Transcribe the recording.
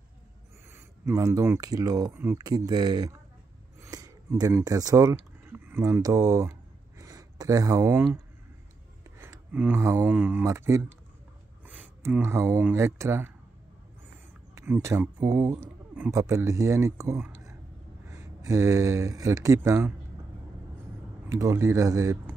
Mandó un kilo, un kit de Dentasol. Mandó 3 jabón, un jabón marfil, un jabón extra, un champú, un papel higiénico, el kit, 2 libras de